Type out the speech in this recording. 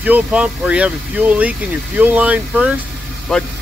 Fuel pump or you have a fuel leak in your fuel line first, but